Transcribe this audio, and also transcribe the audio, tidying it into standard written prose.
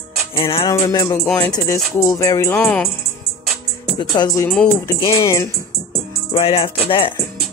And I don't remember going to this school very long because we moved again right after that.